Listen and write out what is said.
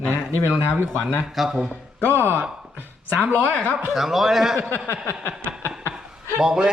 นะฮะนี่เป็นรองเท้าพี่ขวัญนะ ครับผม ก็300อะครับ 300นะฮะ บอกเลย